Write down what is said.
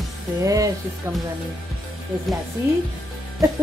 There she's come running. There's Lassie.